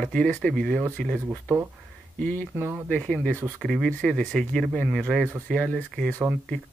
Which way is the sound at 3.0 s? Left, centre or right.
Centre.